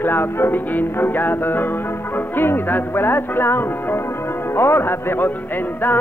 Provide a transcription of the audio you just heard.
Clouds begin to gather. Kings as well as clowns all have their ups and downs.